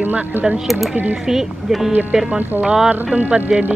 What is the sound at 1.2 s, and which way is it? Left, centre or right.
Speech, centre.